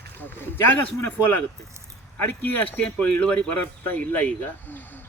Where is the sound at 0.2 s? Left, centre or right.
Left.